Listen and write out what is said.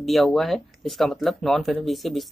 दिया हुआ है, इसका मतलब नॉन फेरस बीच से।